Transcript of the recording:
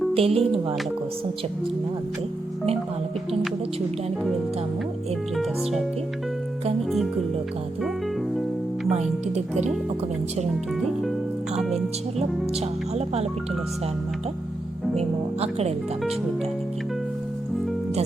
తెలియని వాళ్ళ కోసం చెప్తున్నా అంతే. మేము పాలపిట్టను కూడా చూడ్డానికి వెళ్తాము ఎవ్రీ దసరాకి, కానీ ఈ గుళ్ళో కాదు. మా ఇంటి దగ్గరే ఒక వెంచర్ ఉంటుంది. ఆ వెంచర్లో చాలా పాలపిట్టలు వస్తాయన్నమాట. మేము అక్కడ వెళ్తాం చూడడానికి.